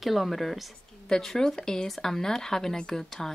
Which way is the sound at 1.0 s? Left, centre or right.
Centre.